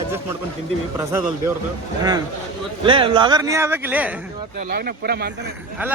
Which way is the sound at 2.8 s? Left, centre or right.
Centre.